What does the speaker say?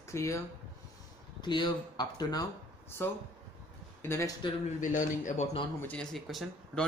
Clear up to now? So in the next tutorial we will be learning about nonhomogeneous equation. Don't